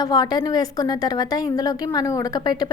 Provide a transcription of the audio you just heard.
వాటర్ని వేసుకున్న తర్వాత ఇందులోకి మనం ఉడకపెట్టి